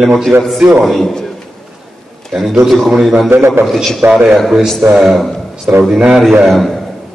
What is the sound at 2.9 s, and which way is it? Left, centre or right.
Speech, centre.